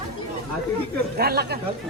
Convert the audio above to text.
Ati Victor.